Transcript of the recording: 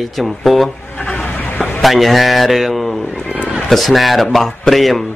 ចំពោះបញ្ហារឿងប្រស្នារបស់ព្រាហ្មណ៍។